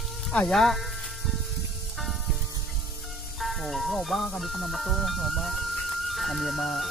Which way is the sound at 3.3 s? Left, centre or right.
Centre.